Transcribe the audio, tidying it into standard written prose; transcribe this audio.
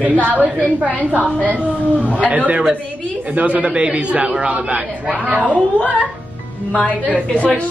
That was in Brian's office. And those were the babies? And those were the babies that were on the back. Wow. My goodness. It's like